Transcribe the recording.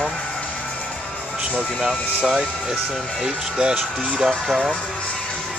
Smoky Mountain site, smh-d.com.